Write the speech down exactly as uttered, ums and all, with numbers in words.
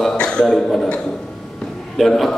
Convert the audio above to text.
Daripadaku. Dan aku